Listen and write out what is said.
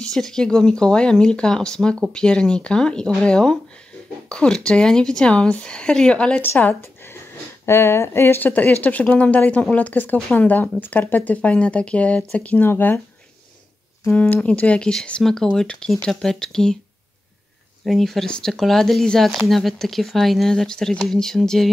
Widzicie takiego Mikołaja Milka o smaku piernika i Oreo? Kurczę, ja nie widziałam, serio, ale czad. Jeszcze przeglądam dalej tą ulotkę z Kauflanda. Skarpety fajne, takie cekinowe. I tu jakieś smakołyczki, czapeczki. Renifer z czekolady, lizaki nawet takie fajne za 4,99.